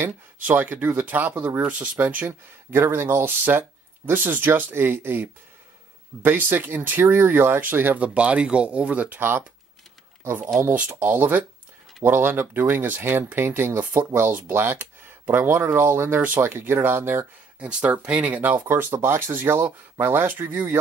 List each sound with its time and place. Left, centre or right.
0.0 s speech: right
2.7 s speech: right
8.0 s speech: centre
17.6 s speech: centre